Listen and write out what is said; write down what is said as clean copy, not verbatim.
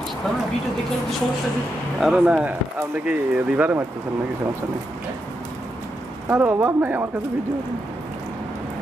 না, ভিডিও দেখলে কি সমস্যা? আরে না, আপনি কি রিভারে মারতেছেন নাকি? সমস্যা নেই। আরে অভাব নাই আমার কাছে ভিডিও।